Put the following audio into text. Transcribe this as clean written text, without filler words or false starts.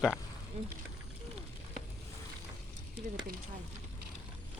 อะ ที่เป็นไข่